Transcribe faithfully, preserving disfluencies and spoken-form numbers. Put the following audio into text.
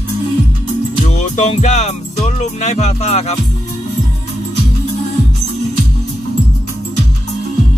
อยู่ตรงข้ามสวนลุมไนท์พลาซ่าครับ